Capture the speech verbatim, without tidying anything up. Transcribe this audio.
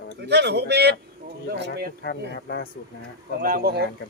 ถึงแค่หกเมตร ที่น่ารักทุกท่านนะครับ ล่าสุดนะฮะก็มาดูงานกัน